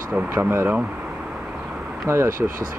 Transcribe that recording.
Tą kamerą. No ja się wszystkim.